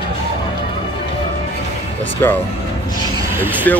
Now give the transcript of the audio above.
Let's go. If you still